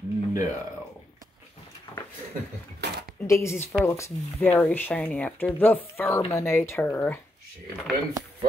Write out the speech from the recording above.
No. Daisy's fur looks very shiny after the Furminator. She's been